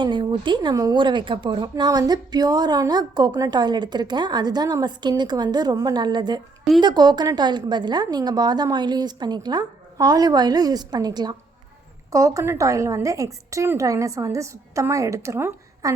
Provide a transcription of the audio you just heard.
எண்ணெய் ஊற்றி நம்ம ஊற வைக்க போகிறோம். நான் வந்து பியூரான கோகோனட் ஆயில் எடுத்திருக்கேன். அதுதான் நம்ம ஸ்கின்னுக்கு வந்து ரொம்ப நல்லது. இந்த கோகோனட் ஆயிலுக்கு பதிலாக நீங்கள் பாதாம் ஆயிலும் யூஸ் பண்ணிக்கலாம், ஆலிவ் ஆயிலும் யூஸ் பண்ணிக்கலாம். கோகோனட் ஆயில் வந்து எக்ஸ்ட்ரீம் ட்ரைனஸை வந்து சுத்தமாக எடுத்துரும். அண்ட்